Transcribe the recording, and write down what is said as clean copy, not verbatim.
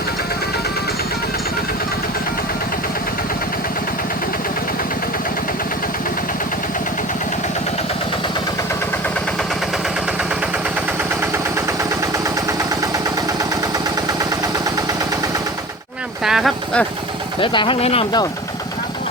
น้ำตาครับ เออสายตาข้างในน้ำเจ้า